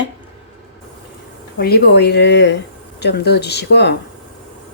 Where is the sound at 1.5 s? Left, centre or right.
Left.